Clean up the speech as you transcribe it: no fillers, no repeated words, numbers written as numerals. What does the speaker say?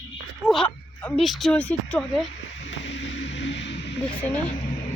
উহা, বৃষ্টি হয়েছে একটু আগে, দেখছেনি?